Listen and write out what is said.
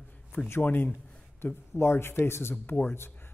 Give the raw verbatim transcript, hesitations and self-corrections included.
for joining the large faces of boards.